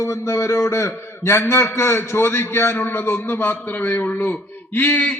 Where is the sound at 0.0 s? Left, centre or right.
Left.